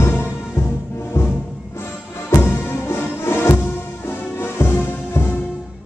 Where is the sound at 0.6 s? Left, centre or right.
Left.